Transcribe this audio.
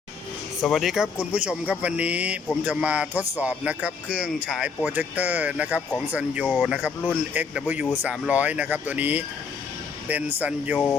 สวัสดีครับคุณผู้ชมครับวันนี้ผมจะมาทดสอบนะครับเครื่องฉายโปรเจคเตอร์นะครับของ Sanyo นะครับรุ่น XW 300นะครับตัวนี้ เป็น Sanyo